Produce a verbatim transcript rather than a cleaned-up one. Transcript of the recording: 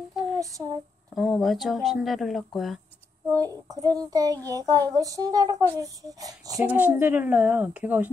신데렐라. 어, 맞아. 신데렐라 거야. 어, 그런데 얘가 이거 신데렐라. 걔가 신데렐라야. 걔가.